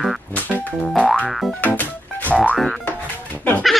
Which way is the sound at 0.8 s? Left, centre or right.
Centre.